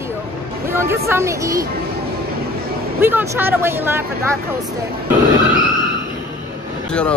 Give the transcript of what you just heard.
We gonna get something to eat. We gonna try to wait in line for DarKoaster.